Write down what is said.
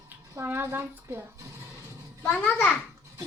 Bana adam sıkıyor. Bana da.